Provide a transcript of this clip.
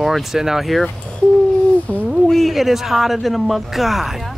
Barn sitting out here. Ooh, it is hotter than a mug. God.